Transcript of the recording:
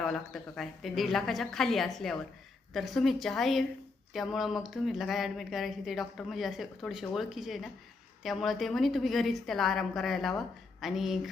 लागतं का काय ते 1.5 लाखाच्या खाली असल्यावर. तर सुमितच्या आहे, त्यामुळं मग सुमितला काय ॲडमिट करायचे, ते डॉक्टर म्हणजे असे थोडेसे ओळखीचे आहे ना, त्यामुळं ते म्हणे तुम्ही घरीच त्याला आराम करायला लावा आणि.